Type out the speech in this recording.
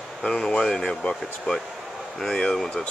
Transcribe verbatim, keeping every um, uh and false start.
I don't know why they didn't have buckets, but none of the other ones I've